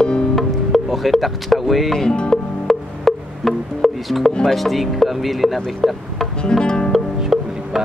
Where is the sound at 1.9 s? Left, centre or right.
Left.